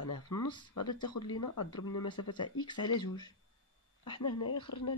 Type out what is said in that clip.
في النص غادي تاخذ لينا، تضرب لنا المسافة تاع x على جوج. فحنا هنايا خرجنا.